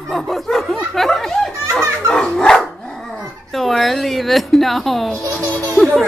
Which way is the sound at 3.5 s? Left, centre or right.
Centre.